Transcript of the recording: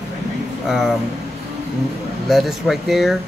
Lettuce right there.